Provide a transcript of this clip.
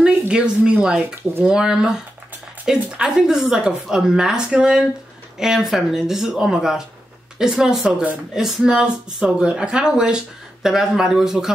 It gives me like warm, I think this is like a masculine and feminine. This is, oh my gosh, it smells so good. It smells so good. I kind of wish that Bath & Body Works will come